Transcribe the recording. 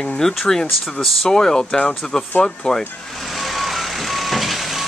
Nutrients to the soil down to the floodplain.